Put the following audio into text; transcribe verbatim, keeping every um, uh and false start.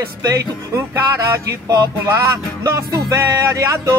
Respeito, um cara de popular, nosso vereador.